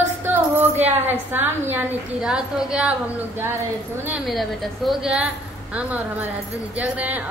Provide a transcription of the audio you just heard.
दोस्तों हो गया है शाम, यानी कि रात हो गया। अब हम लोग जा रहे हैं सोने। मेरा बेटा सो गया, हम और हमारे हस्बैंड जग रहे हैं।